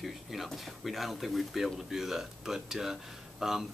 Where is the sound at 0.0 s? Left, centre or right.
Centre.